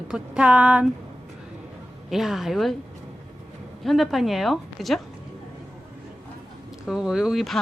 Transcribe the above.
부탄. 이야, 이거 현대판이에요. 그죠? 그리고 여기 방.